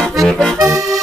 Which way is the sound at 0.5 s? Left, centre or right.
Right.